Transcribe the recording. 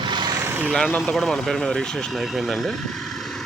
ఈ ల్యాండ్ అంతా కూడా మన పేరు మీద రిజిస్ట్రేషన్ అయిపోయిందండి.